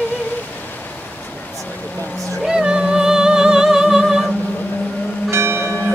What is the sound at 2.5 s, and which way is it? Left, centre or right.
Music, centre.